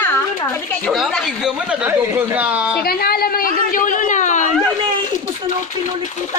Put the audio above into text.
Sika, igem mo, nagadugo nga. Sika na alam ang igem di ulo na. Ay, ipos na no, pinuliputan.